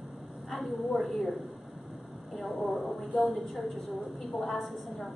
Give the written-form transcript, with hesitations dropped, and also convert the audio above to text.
I do war here. You know, or we go into churches, or people ask us in their